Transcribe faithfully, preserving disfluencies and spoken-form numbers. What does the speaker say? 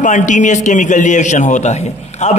Spontaneous chemical reaction होता है। अब।